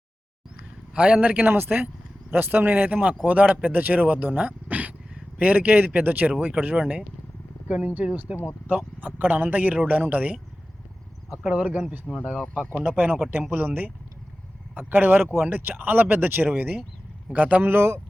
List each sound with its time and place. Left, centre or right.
0.9 s a man's voice: right
1.5 s a man's voice: right
11.4 s a man's voice: right
12.1 s speech: centre
13.5 s a man's voice: right